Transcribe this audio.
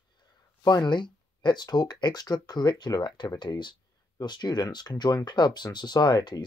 Finally, let's talk extracurricular activities. Your students can join clubs and societies.